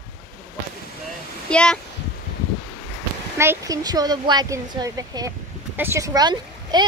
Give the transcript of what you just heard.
Yeah. Making sure the wagon's over here. Let's just run.